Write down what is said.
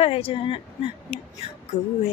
Courageous.